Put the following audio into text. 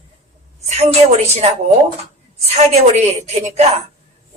3개월이 지나고 4개월이 되니까.